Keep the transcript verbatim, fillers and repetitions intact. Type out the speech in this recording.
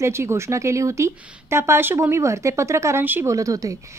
असल्याची घोषणा केली होती. त्या पार्श्वभूमीवर ते पत्रकारांशी बोलत होते.